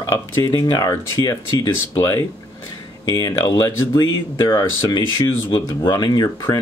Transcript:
Updating our TFT display, and allegedly there are some issues with running your print.